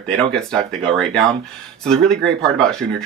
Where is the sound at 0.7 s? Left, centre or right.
Centre.